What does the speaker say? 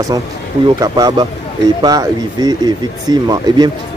Fason pou yo kapab e pa rive e viktim. Ebyen.